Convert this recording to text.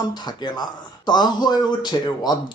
থাকে না, তা হয়ে ওঠে।